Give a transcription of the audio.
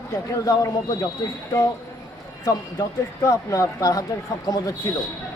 Tackle দেওয়ার মতো যথেষ্ট আপনার তার হাতের সক্ষমতা ছিল।